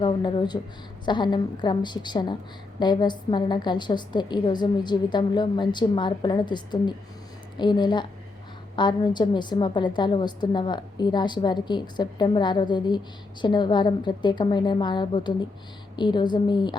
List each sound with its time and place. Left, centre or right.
0.0 s a woman's voice: centre